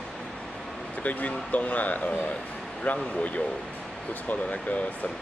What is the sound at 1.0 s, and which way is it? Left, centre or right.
Speech, left.